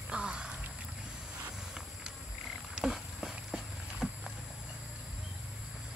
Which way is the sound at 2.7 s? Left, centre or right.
Centre.